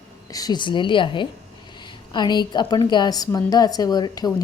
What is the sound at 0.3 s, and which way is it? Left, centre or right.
A woman's voice, centre.